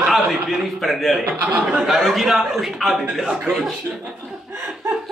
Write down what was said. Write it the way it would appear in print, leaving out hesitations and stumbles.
Aby byli v prdeli. Ta rodina už aby byla pryč.